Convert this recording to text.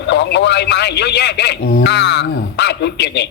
ของเอาอะไรมาให้เยอะแยะเลย 507นี่